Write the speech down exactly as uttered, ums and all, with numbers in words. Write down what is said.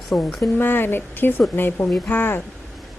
สูงขึ้นมากที่สุดในภูมิภาค